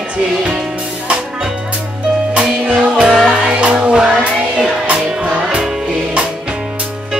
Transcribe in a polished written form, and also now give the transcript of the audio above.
ทิ้ง ทิ้งเอาไว้เอาไว้ ให้พักพิง